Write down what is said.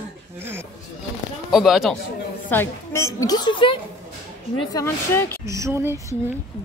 Oh bah attends, ça. Mais qu'est-ce que tu fais? Je voulais faire un check. Journée finie.